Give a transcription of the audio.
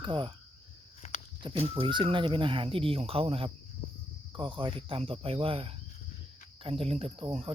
ก็ จะเป็นปุ๋ยซึ่งน่าจะเป็นอาหารที่ดีของเขานะครับ ก็คอยติดตามต่อไปว่าการเจริญเติบโตของเขา